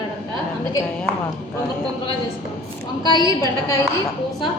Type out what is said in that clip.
అందుకే తొందర తొందరగా చేసుకోవాలి. వంకాయ, బెండకాయ, పూస.